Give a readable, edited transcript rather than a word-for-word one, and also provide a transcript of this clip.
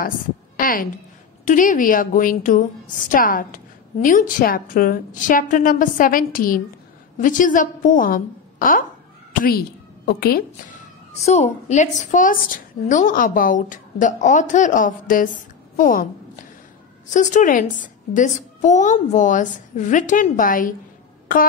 And today we are going to start new chapter, chapter number 17, which is a poem, A Tree. Okay, so let's first know about the author of this poem. So students, this poem was written by